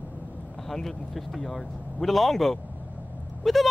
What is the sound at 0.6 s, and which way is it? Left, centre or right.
A man's voice, centre.